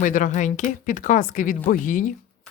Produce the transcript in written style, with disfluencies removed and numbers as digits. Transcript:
Мої дорогенькі, підказки від богинь.